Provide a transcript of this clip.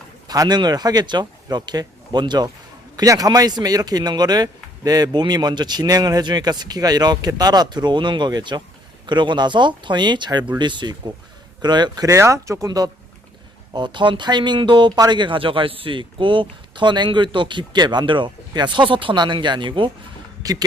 반응을 하겠죠. 이렇게 먼저 그냥 가만히 있으면 이렇게 있는 거를 내 몸이 먼저 진행을 해주니까 스키가 이렇게 따라 들어오는 거겠죠. 그러고 나서 턴이 잘 물릴 수 있고, 그래야 조금 더 턴 타이밍도 빠르게 가져갈 수 있고 턴 앵글도 깊게 만들어, 그냥 서서 턴하는 게 아니고 깊게.